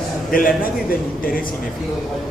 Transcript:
De la nada y del interés cinéfilo.